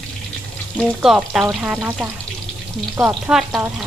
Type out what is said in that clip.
หมูกรอบเตาถ่านเนาะจ้ะ หมูกรอบทอดเตาถ่าน